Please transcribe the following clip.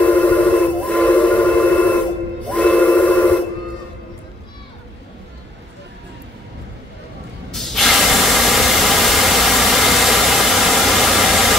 (no speech)